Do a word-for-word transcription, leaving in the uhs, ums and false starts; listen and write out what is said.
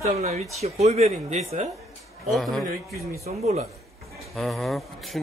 Bilan вытяжка qo'yib bering desa, olti million ikki yuz ming so'm bo'ladi. Aha.